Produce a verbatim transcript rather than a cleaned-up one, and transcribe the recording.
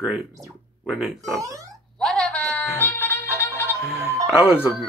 Great winning something. Whatever. I was.